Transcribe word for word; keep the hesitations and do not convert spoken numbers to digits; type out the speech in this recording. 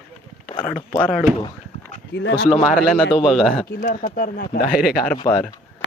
पराडो पराडो कसलो मारला ना तो बघा. किलर खतरनाक. डायरेक्ट आरपार.